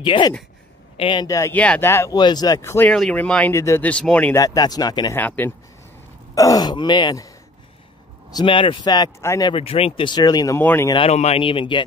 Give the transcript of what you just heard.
Again. And yeah, that was clearly reminded this morning that that's not going to happen. Oh, man. As a matter of fact, I never drink this early in the morning, and I don't mind even getting